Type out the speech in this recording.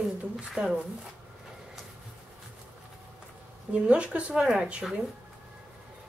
С двух сторон. Немножко сворачиваем.